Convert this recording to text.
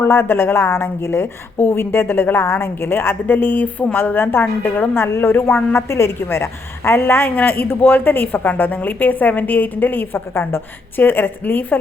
ഇതളുകളാണെങ്കിൽ, പൂവിന്റെ ഇതളുകളാണെങ്കിൽ അതിന്റെ ലീഫും അതുപോലെ തന്നെ തണ്ടുകളും നല്ലൊരു വണ്ണത്തിലായിരിക്കും വരാം. അല്ല ഇങ്ങനെ ഇതുപോലത്തെ ലീഫൊക്കെ കണ്ടോ നിങ്ങൾ? ഈ 78-ന്റെ ലീഫൊക്കെ കണ്ടോ? ലീഫ്.